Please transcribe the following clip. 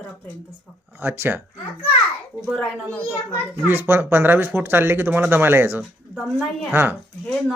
घरापर्यंतच फक्त. उभं राहणं नव्हतं माझं. 15-20 फूट चालले की तुम्हाला दमायला यायचं? दम नाही आहे. हे.